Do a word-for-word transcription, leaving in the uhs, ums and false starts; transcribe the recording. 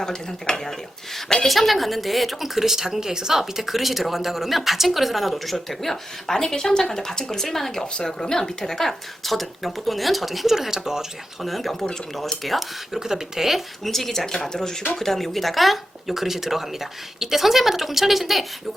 된 상태가 돼야 돼요. 만약에 시험장 갔는데 조금 그릇이 작은 게 있어서 밑에 그릇이 들어간다 그러면 받침 그릇을 하나 넣어주셔도 되고요. 만약에 시험장 갔는데 받침 그릇 쓸만한 게 없어요. 그러면 밑에다가 젖은 면포 또는 젖은 행주를 살짝 넣어주세요. 저는 면포를 조금 넣어줄게요. 이렇게 해서 밑에 움직이지 않게 만들어주시고 그 다음에 여기다가 요 그릇이 들어갑니다. 이때 선생님마다 조금 틀리신데 요.